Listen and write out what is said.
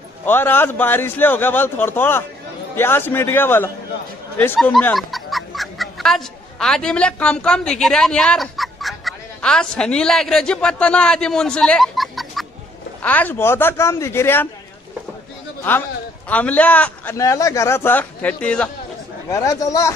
और आज बारिश ले हो गया बल थोड़ा थोड़ा प्यास मिट गया बल इस कुम्यान। आज आदिमले कम कम दिखी रहा यार, आज शनि लाग रही जी पत्ता ना आदिम उनसे आज बहुत कम दिखी रहा। हमल्या नयाला घराचा खेटीचा घरा चला।